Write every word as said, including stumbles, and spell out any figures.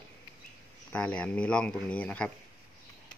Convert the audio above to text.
ตาแหลมมีร่องตรงนี้นะครับ